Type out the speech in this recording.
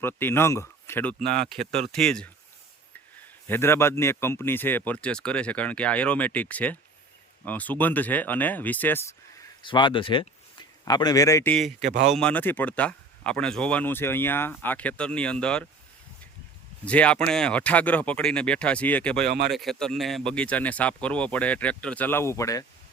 પ્રતિ નંગ ખેડૂતના ખેતરથી જ હૈદરાબાદની એક કંપની છે એ પરચેસ કરે છે, કારણ કે આ એરોમેટિક છે, સુગંધ છે અને વિશેષ સ્વાદ છે. આપણે વેરાયટી કે ભાવમાં નથી પડતા, આપણે જોવાનું છે અહીંયા આ ખેતરની અંદર જે આપણે હઠાગ્રહ પકડીને બેઠા છીએ કે ભાઈ અમારે ખેતરને બગીચાને સાફ કરવો પડે, ટ્રેક્ટર ચલાવવું પડે.